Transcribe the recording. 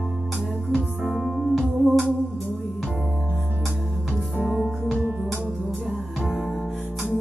たくさんの思い出、約束事が。